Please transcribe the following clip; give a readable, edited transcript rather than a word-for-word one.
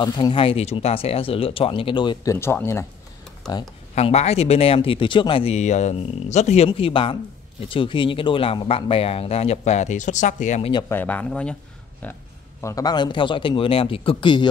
Âm thanh hay thì chúng ta sẽ lựa chọn những cái đôi tuyển chọn như này. Đấy. Hàng bãi thì bên em thì từ trước này thì rất hiếm khi bán, trừ khi những cái đôi nào mà bạn bè người ta nhập về thì xuất sắc thì em mới nhập về bán các bác nhé. Đấy. Còn các bác nếu theo dõi kênh của bên em thì cực kỳ hiếm.